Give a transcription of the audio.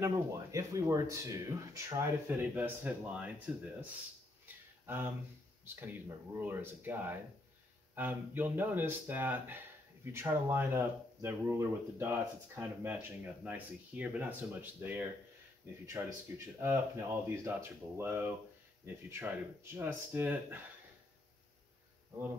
Number one, if we were to try to fit a best fit line to this, just kind of use my ruler as a guide, you'll notice that if you try to line up the ruler with the dots, it's kind of matching up nicely here, but not so much there. And if you try to scooch it up, now all these dots are below. And if you try to adjust it a little